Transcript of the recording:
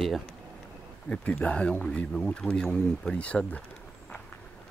Et puis ben non, visiblement, tu vois, ils ont mis une palissade.